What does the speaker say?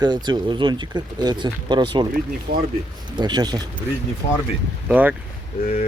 Цю зонтика, це парасольку. В рідній фарбі. Так, сейчас. В рідній фарбі. Так.